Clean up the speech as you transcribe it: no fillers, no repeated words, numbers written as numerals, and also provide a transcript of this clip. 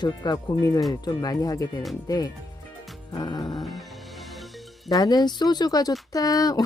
줄까 고민을 좀 많이 하게 되는데, 나는 소주가 좋다.